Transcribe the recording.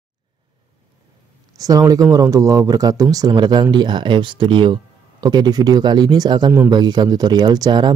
Assalamualaikum warahmatullahi wabarakatuh. Selamat datang di AF Studio. Oke, di video kali ini saya akan membagikan tutorial cara